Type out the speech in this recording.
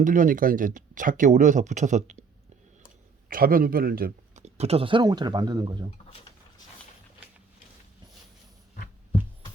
만들려니까 이제 작게 오려서 붙여서 좌변 우변을 이제 붙여서 새로운 글자를 만드는 거죠.